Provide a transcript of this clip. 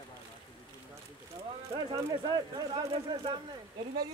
Sir सामने, sir sir sir sir सामने।